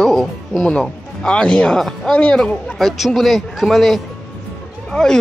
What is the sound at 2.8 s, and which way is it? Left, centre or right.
A man's voice, centre.